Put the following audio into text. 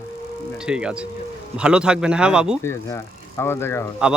ঠিক আছে, ভালো থাকবেন। হ্যাঁ বাবু। ঠিক আছে, হ্যাঁ, আবার দেখা হবে। আবার।